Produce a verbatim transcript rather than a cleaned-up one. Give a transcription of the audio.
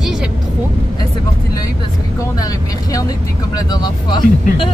J'aime trop. Elle s'est porté l'œil parce que quand on est arrivé, rien n'était comme la dernière fois.